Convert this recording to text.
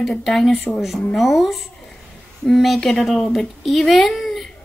The dinosaur's nose, make it a little bit even.